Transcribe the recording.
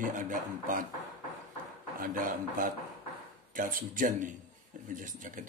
Ada empat jas hujan nih, jaket.